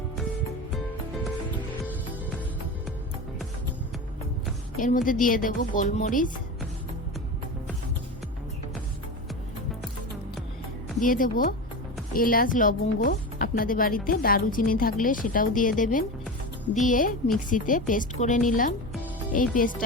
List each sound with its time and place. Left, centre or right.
4.8 s speech: left
11.0 s speech: left